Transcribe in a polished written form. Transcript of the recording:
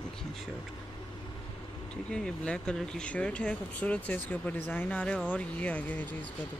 देखिए शर्ट, ठीक है, ये ब्लैक कलर की शर्ट है, खूबसूरत से इसके ऊपर डिज़ाइन आ रहा है। और ये आ गया है जी इसका।